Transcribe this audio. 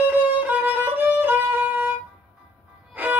(no speech)